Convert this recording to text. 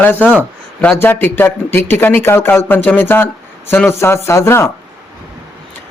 राज्यात ठिकठिकाणी काल कालपंचमीचा सण उत्साहात साजरा.